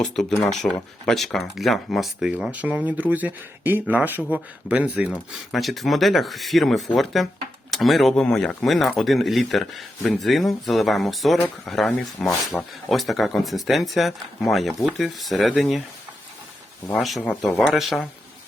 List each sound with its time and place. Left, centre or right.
0.0 s speech: centre
2.5 s speech: right
5.5 s speech: centre
16.9 s speech: centre